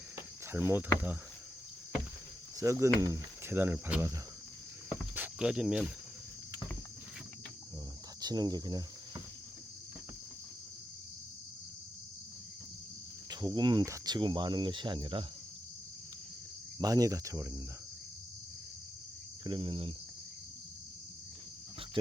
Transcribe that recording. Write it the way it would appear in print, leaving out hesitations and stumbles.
잘못하다 썩은 계단을 밟아서 푹 꺼지면 다치는 게 그냥 조금 다치고 마는 것이 아니라 많이 다쳐버립니다. 그러면은.